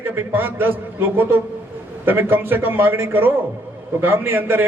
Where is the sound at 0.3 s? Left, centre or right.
Right.